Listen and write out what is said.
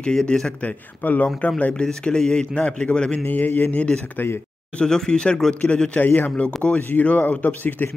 है, ये दे सकता है, पर long term liabilities के लिए ये इतना एप्लीकेबल अभी नहीं है, ये नहीं दे सकता ये। तो जो फ्यूचर ग्रोथ के लिए जो चाहिए हम लोग को 0 आउट ऑफ 6 देखने।